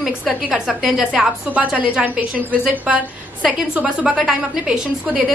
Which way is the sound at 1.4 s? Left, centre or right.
Centre.